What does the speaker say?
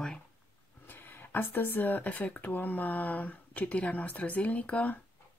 Astăzi efectuăm citirea noastră zilnică.